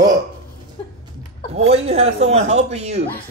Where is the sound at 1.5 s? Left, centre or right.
Right.